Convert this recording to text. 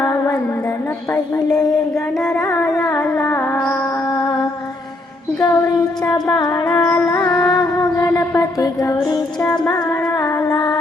वंदन पहिले गणरायाला. गौरीच्या बाळाला हो गणपती गौरीच्या बाळाला.